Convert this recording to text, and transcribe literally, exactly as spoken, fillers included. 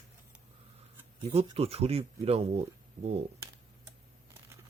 이것도 조립이랑 뭐, 뭐.